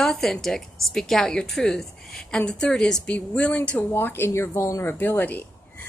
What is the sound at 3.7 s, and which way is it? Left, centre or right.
Speech, left.